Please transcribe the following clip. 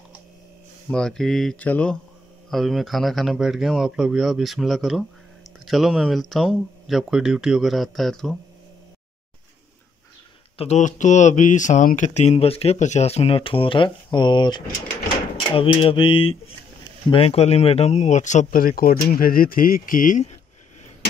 बाकी चलो अभी मैं खाना खाने बैठ गया हूँ, आप लोग भी आओ बिस्मिल्लाह करो। तो चलो मैं मिलता हूँ जब कोई ड्यूटी वगैरह आता है तो। तो दोस्तों अभी शाम के 3:50 हो रहा है और अभी अभी बैंक वाली मैडम व्हाट्सएप पर रिकॉर्डिंग भेजी थी कि।